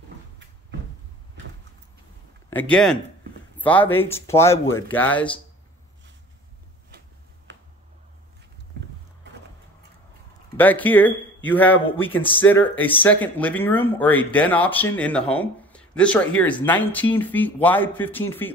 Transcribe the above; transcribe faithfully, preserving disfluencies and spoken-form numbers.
Again, five eighths plywood, guys. Back here, you have what we consider a second living room or a den option in the home. This right here is nineteen feet wide, fifteen feet